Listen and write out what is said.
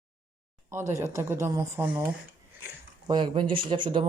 Odejdź od tego domofonu, bo jak będziesz siedział przy domu.